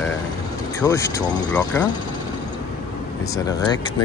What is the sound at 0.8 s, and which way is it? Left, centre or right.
A man's voice, centre.